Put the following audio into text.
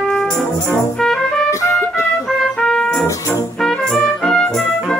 (no speech)